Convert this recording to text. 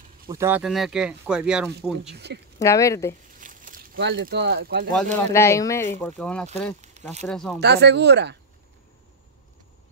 Usted va a tener que cuevear un punche. La verde. ¿Cuál de todas? ¿Cuál de las La de en medio. Porque son las tres son ¿Estás segura?